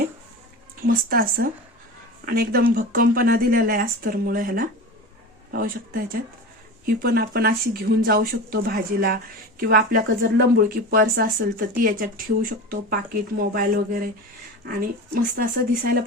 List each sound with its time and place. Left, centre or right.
0.8 s speech: right